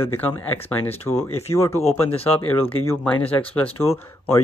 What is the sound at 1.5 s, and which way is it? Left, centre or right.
Speech, centre.